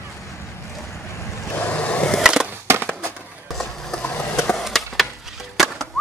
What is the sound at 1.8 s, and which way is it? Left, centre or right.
Skateboard, centre.